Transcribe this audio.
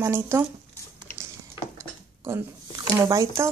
Manito, como Vital.